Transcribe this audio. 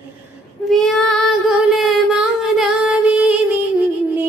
വ്യാകുല മാതാവേ നിന്നെ.